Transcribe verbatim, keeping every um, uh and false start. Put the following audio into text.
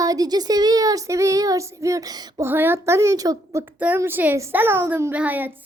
Sadece seviyor, seviyor, seviyor. Bu hayattan en çok bıktığım şey sen oldun be hayat.